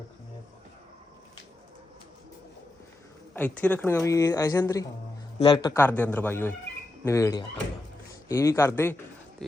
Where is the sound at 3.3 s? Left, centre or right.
Centre.